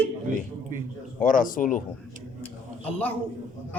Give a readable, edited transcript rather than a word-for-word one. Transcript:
Bihi. Wa rasuluhu. Allahu.